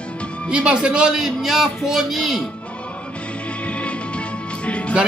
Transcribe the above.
Είμαστε όλοι μια φωνή.